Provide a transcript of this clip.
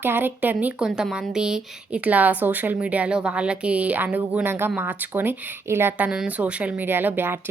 క్యారెక్టర్ని కొంతమంది ఇట్లా సోషల్ మీడియాలో వాళ్ళకి అనుగుణంగా మార్చుకొని ఇలా తనను సోషల్ మీడియాలో బ్యాడ్.